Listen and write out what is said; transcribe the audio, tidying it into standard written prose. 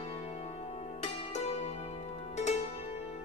(no speech)